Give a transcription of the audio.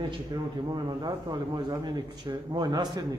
Neće krenuti u mome mandatu, ali moj zamjenik će, moj nasljednik.